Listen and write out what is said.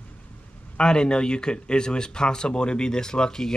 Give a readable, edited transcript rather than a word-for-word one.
I didn't know it was possible to be this lucky,